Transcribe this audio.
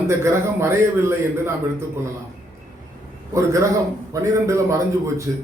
அந்த கிரகம் மறையவில்லை என்று நாம் எடுத்துக்கொள்ளலாம். ஒரு கிரகம் 12ல் மறைஞ்சு போச்சு.